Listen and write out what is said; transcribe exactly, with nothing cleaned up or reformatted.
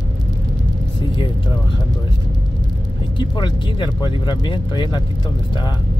Sigue trabajando esto. Aquí por el kinder, por el libramiento, ahí en la tita donde está.